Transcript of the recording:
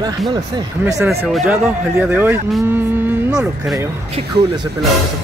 No lo sé. ¿Me están encebollado el día de hoy? No lo creo. Qué cool ese pelado que se